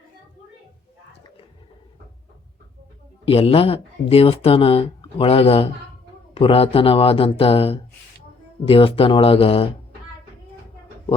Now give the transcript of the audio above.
ಎಲ್ಲ ದೇವಸ್ಥಾನ ಒಳಗೆ ಪುರಾತನವಾದಂಥ ದೇವಸ್ಥಾನ ಒಳಗೆ.